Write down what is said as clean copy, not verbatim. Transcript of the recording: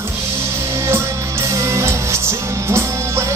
Chvíle, kdy nechci vůbec.